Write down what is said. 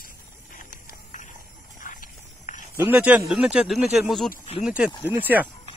Đứng lên trên, đứng lên trên, đứng lên trên Mozun, đứng lên trên, đứng lên xe.